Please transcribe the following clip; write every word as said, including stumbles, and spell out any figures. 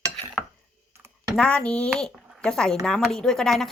หน้านี้จะใส่น้ำมะลิด้วยก็ได้นะคะ